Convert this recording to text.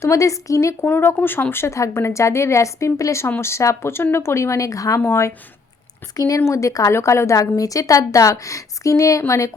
তোমাদের স্কিনে কোনো রকম সমস্যা থাকবে না। যাদের র্যাশ পিম্পলের সমস্যা, প্রচণ্ড পরিমাণে ঘাম হয়, স্কিনের মধ্যে কালো কালো দাগ, মেচে তার দাগ, স্কিনে মানে।